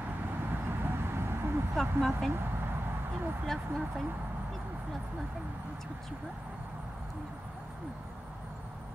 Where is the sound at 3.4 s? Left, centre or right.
Centre.